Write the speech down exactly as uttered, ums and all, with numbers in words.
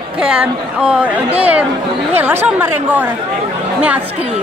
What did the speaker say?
Och det, hela sommaren går med att skriva.